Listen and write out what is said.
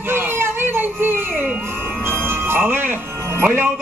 Ялиноньки! Але моя.